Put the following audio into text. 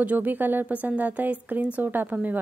जो भी कलर पसंद आता है स्क्रीनशॉट आप हमें।